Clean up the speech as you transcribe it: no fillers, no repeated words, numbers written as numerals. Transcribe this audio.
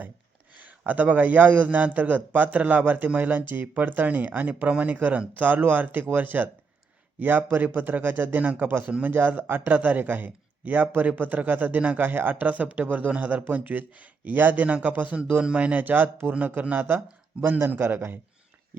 आता बघा, या योजनेअंतर्गत पात्र लाभार्थी महिलांची पडताळणी आणि प्रमाणीकरण चालू आर्थिक वर्षात या परिपत्रकाच्या दिनांकापासून, म्हणजे आज 18 तारीख आहे, या परिपत्रकाचा दिनांक आहे 18 सप्टेंबर 2025, या दिनांकापासून 2 महिन्याच्या आत पूर्ण करणं आता बंधनकारक आहे.